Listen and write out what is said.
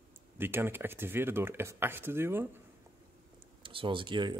Die kan ik activeren door F8 te duwen. Zoals ik hier